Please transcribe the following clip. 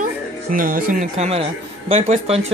No, es una cámara. Bye pues, Pancho.